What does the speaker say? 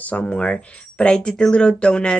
Somewhere. But I did the little donut.